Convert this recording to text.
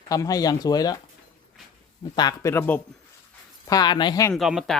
ทำให้อย่างสวยแล้ว ตากเป็นระบบ ผ้าอันไหนแห้งก็เอามาตาก